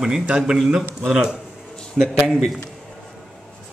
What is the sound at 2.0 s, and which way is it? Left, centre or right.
Speech, centre.